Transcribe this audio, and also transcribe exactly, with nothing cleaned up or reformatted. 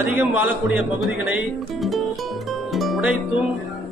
அதிகம் வாழக்கூடிய பகுதிகளை உடைத்தும்.